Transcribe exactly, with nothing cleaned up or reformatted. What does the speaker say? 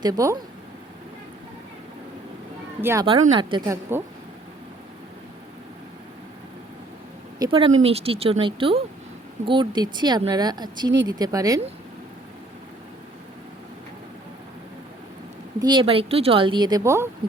দেব, দিয়ে আবারও নাড়তে থাকবো। এরপর আমি মিষ্টির জন্য একটু গুড় দিচ্ছি, আপনারা চিনি দিতে পারেন। দিয়ে এবার একটু জল দিয়ে দেব।